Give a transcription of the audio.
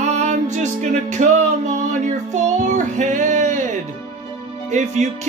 I'm just gonna come on your forehead. If you